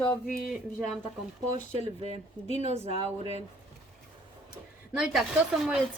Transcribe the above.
Wzięłam taką pościel w dinozaury. No i tak, to są moje